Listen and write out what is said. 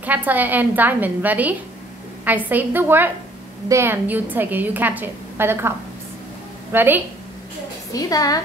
Catter and diamond. Ready? I save the word, then you take it, you catch it by the cups. Ready? See that?